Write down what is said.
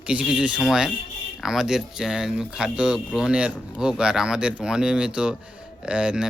কিছু কিছু সময় আমাদের খাদ্য গ্রহণের হোক আর আমাদের অনিয়মিত।